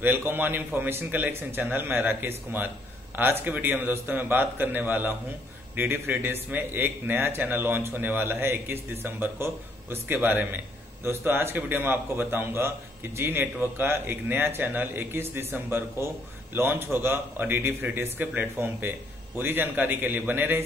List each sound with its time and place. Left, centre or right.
0.0 s a man's voice: right